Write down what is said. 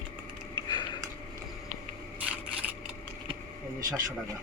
এই যে 700 টাকা।